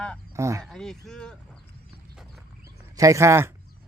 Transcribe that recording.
อันนี้คือ ชายคา